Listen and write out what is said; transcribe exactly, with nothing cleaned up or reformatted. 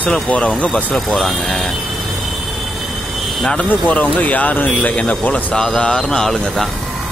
பஸ்ஸில் போகிறவங்க பஸ்ஸில் போகிறாங்க, நடந்து போகிறவங்க யாரும் இல்லை. என்னை போல் சாதாரண ஆளுங்க தான்.